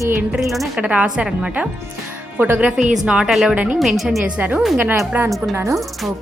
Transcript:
ఎంట్రీలోనే ఇక్కడ రాశారనమాట, photography is not allowed అని mention చేశారు. ఇంకా నేను ఎప్పుడో అనుకున్నాను.